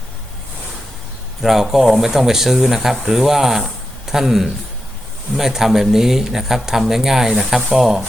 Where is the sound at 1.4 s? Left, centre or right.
Centre.